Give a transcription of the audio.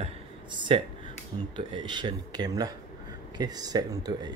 Set untuk action cam lah. Okey, set untuk.